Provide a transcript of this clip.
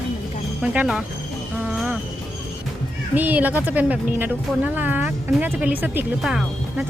เหมือนกัน เหมือนกันเหรอ อ๋อ นี่แล้วก็จะเป็นแบบนี้นะทุกคนน่ารัก อันนี้น่าจะเป็นลิปสติกหรือเปล่า น่า